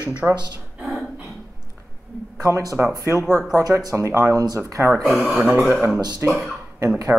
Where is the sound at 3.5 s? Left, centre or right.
Right.